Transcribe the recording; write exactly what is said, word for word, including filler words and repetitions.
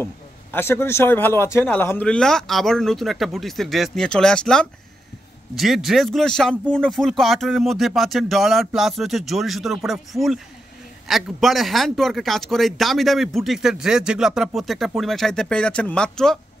আশা করি সবাই ভালো আছেন। আলহামদুলিল্লাহ, আবারও নতুন একটা বুটিক্সের ড্রেস নিয়ে চলে আসলাম, যে ড্রেসগুলো সম্পূর্ণ ফুল কটনের মধ্যে পাচ্ছেন, ডলার প্লাস রয়েছে জরি সুতোর উপরে ফুল একবারে হ্যান্ড ওয়ার্কের কাজ করে এই দামি দামি বুটিক্সের ড্রেস, যেগুলো আপনারা প্রত্যেকটা পূর্ণিমা শাড়িতে পেয়ে যাচ্ছেন মাত্র।